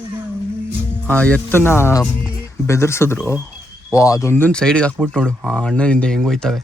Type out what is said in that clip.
ಆ ಎತ್ತನ್ನ ಬೆದರ್ಸಿದ್ರು. ವಾ, ಅದೊಂದೊಂದು ಸೈಡಿಗೆ ಹಾಕ್ಬಿಟ್ಟು ನೋಡು, ಆ ಅಣ್ಣನಿಂದ ಹೆಂಗ್ ಹೋಯ್ತವೆ.